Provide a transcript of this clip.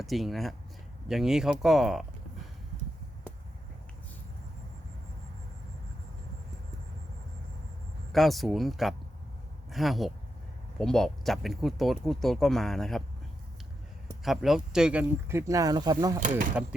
จริงนะฮะ อย่างนี้เขาก็ 90 กับ 56 ผมบอกจับเป็นคู่โต๊ดคู่โต๊ดก็มานะครับ ครับแล้วเจอกันคลิปหน้านะครับเนาะคำ